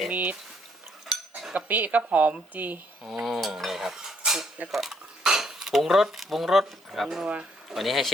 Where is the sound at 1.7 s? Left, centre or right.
Right.